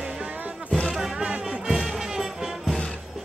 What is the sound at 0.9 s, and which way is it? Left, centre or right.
Music, centre.